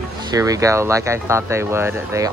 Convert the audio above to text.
Here we go, like I thought they would. They